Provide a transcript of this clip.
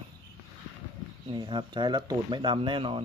นี่ครับใช้แล้วตูดไม่ดำแน่นอน